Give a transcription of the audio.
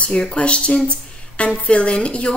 Your questions and fill in your